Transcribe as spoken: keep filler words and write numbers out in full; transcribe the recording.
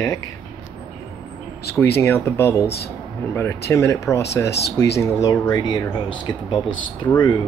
Neck, squeezing out the bubbles. In about a ten minute process, squeezing the lower radiator hose to get the bubbles through.